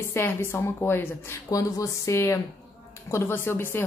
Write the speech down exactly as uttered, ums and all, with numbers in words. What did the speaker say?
Observe só uma coisa. Quando você, quando você observar